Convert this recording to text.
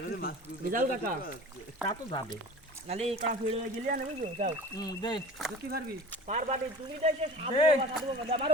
রেজাল কাকা, তা তো যাবে, নালে এই কাজ হয়ে গেলে না, বুঝছো? যাও। দে। তুই পারবি? পারবানি তুমি দেশে সাধু বাবা, সাধু বাবা।